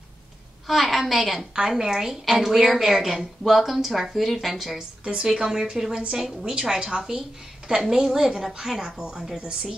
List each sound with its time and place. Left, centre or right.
0.7 s a woman's voice: centre
5.0 s a woman's voice: centre
9.4 s speech: right